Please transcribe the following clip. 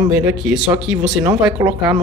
Vendo aqui, só que você não vai colocar no